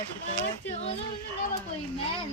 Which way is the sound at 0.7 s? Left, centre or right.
Left.